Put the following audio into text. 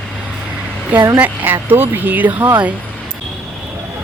কেননা এত ভিড় হয়।